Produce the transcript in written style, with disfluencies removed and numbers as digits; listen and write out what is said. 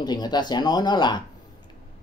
Thì người ta sẽ nói nó là.